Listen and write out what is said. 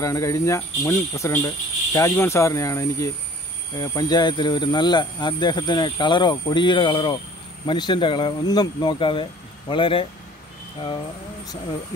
കഴിഞ്ഞ മുൻ പ്രസിഡന്റ് ഷാജിമോൻ സാറിനെയാണ് എനിക്ക് പഞ്ചായത്തിൽ ഒരു നല്ല, അദ്ദേഹത്തിന് കളറോ കൊടിയുടെ കളറോ മനുഷ്യന്റെ കളറോ ഒന്നും നോക്കാതെ വളരെ.